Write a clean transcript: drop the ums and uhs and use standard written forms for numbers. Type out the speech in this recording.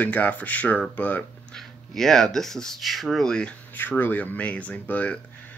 Guy for sure. But yeah, this is truly, truly amazing. But